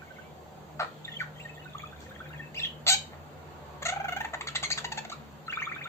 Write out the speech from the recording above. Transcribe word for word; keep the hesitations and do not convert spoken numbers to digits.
(no speech)